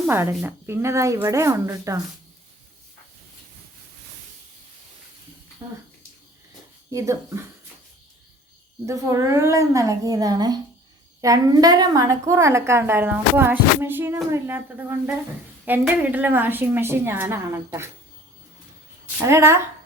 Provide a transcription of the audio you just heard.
പാടില്ല. പിന്നെ ഇതാ ഇവിടെ ഉണ്ട് കേട്ടോ. ഇത് ഫുള്ള് നിലക്കിയതാണ്. 2.5 മണിക്കൂർ അലക്കാണ്ടായിരുന്നു. നമുക്ക് വാഷിംഗ് മെഷീനൊന്നും ഇല്ലാത്തത് കൊണ്ട് എന്റെ വീട്ടിലെ വാഷിംഗ് മെഷീൻ ഞാനാണ് കേട്ടോ. അല്ലേടാ?